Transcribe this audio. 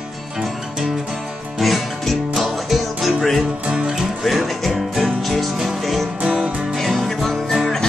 And people held their breath when they heard that Jesse's dead, and they wondered.